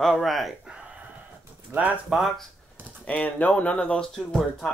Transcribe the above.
All right, last box, and no, none of those two were top.